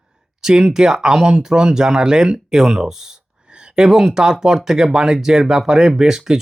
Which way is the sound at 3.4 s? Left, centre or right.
Right.